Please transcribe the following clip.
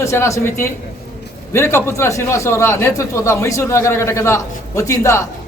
ಸೇನಾ ಸಮಿತಿ ವೀರಕಪುತ್ರ ಶ್ರೀನಿವಾಸ್ ಅವರ ನೇತೃತ್ವದ ಮೈಸೂರು ನಗರ ಘಟಕದ ವತಿಯಿಂದ.